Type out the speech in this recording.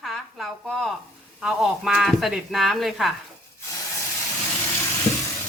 คะเราก็เอาออกมาเสด็จน้ำเลยค่ะ